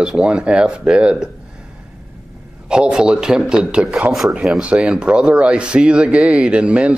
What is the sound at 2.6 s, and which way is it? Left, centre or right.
Speech, centre.